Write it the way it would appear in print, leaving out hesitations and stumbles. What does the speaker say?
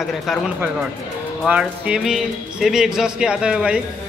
लग रहा है, कार्बन फाइबर। और सेमी एग्जॉस्ट के आता है बाइक।